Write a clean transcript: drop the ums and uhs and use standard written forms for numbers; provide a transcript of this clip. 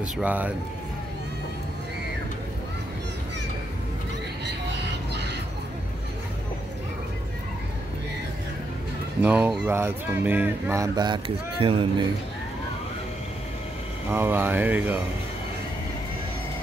This ride. No ride for me. My back is killing me. All right, here we go.